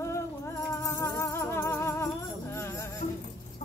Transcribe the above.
Wine.